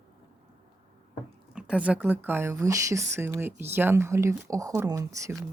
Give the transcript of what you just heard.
Та закликаю вищі сили, янголів-охоронців.